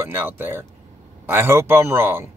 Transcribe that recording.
Out there. I hope I'm wrong.